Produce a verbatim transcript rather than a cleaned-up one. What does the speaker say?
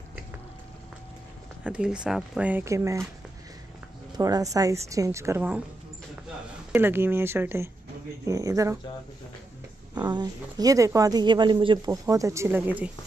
अदील साहब को है कि मैं थोड़ा साइज़ चेंज करवाऊँ। ये लगी हुई है शर्टें, ये इधर आओ। हाँ, ये देखो आदि, ये वाली मुझे बहुत अच्छी लगी थी।